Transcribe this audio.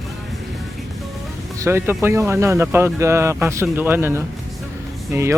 So ito po yung ano napagkasunduan ano ni.